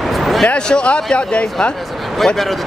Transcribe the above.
National Opt-Out Day, huh? Way better than